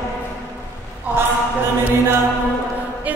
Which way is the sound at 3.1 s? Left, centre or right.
Right.